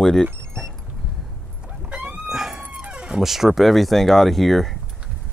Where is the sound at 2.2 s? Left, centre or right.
Centre.